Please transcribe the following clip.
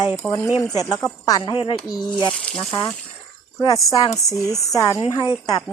พอมันนิ่มเสร็จแล้วก็ปั่นให้ละเอียดนะคะ เพื่อสร้างสีสันให้กับ